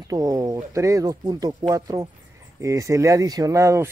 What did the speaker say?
2.3, 2.4, se le ha adicionado.